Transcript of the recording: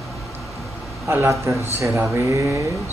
A la tercera vez.